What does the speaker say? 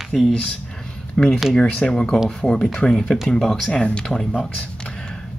These minifigures, they will go for between 15 bucks and 20 bucks.